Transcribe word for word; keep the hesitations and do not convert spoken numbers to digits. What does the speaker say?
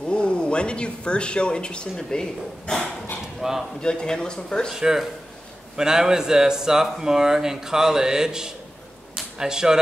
Ooh, when did you first show interest in debate? Wow. Would you like to handle this one first? Sure. When I was a sophomore in college, I showed